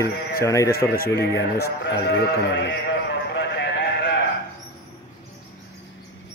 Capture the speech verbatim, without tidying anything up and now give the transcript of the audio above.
Se van a ir estos residuos livianos al río Cañaveral.